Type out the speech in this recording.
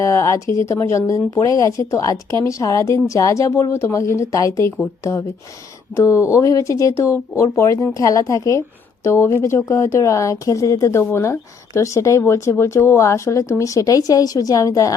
আজকে যেহেতু আমার জন্মদিন পড়ে গেছে, তো আজকে আমি সারাদিন যা যা বলবো তোমাকে কিন্তু তাই তাই করতে হবে। তো ও ভেবেছে যেহেতু ওর পরের দিন খেলা থাকে, তো ও ভেবেছে ওকে হয়তো খেলতে যেতে দেবো না। তো সেটাই বলছে, ও আসলে তুমি সেটাই চাইছো যে আমি।